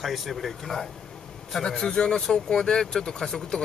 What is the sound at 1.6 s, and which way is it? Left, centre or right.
Speech, centre.